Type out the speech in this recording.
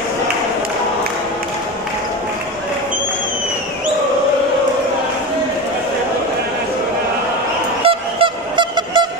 (no speech)